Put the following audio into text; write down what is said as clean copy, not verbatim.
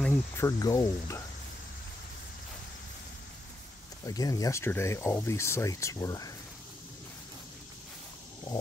For gold. Again, yesterday, all these sites were all